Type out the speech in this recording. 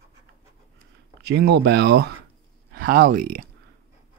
Jingle Bell, Holly.